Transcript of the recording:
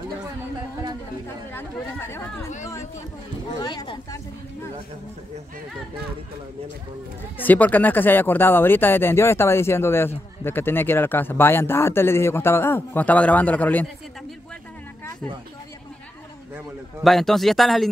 Sí, porque no es que se haya acordado. Ahorita desde Dios estaba diciendo de eso, de que tenía que ir a la casa. Vaya, andate, le dije yo cuando estaba grabando la Carolina. 300.000 vueltas en la casa. Sí. Vaya, entonces ya están las